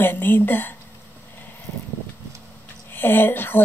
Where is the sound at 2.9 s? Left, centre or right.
Left.